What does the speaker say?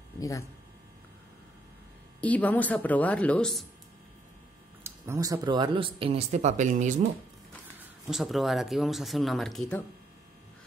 Mirad. Y vamos a probarlos. Vamos a probarlos en este papel mismo. Vamos a probar aquí, vamos a hacer una marquita.